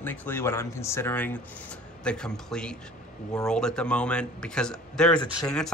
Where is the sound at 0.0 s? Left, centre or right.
Centre.